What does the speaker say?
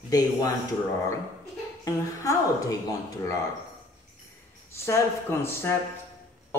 They want to learn and how they want to learn. Self-concept.